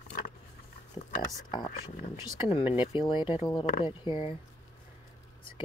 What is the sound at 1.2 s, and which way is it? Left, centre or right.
Speech, centre.